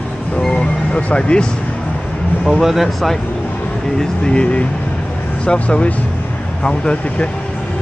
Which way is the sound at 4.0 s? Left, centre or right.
Centre.